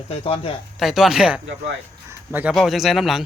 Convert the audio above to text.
ใส่ตอนแท้ ไต่ต้อนแท้ เรียบร้อย ใบกะเพราจังใส่น้ำหลัง